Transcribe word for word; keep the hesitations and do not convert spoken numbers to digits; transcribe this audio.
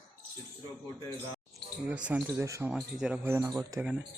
চিত্রকূটে। এগুলো সন্তদের সমাধি, যারা ভজনা করতো এখানে।